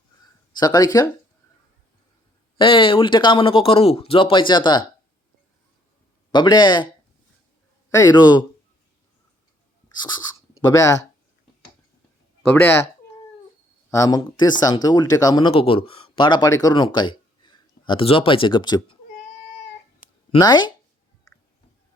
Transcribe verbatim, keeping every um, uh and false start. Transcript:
सकाळी खेळ. ए, उलटे कामं नको करू, झोपायचे आता. बबड्या, ए हिरो, बब्या, बबड्या. हा, मग तेच सांगतो, उलटे कामं नको करू, पाडापाडी करू नको काय. आता झोपायचे गपचूप. नाही.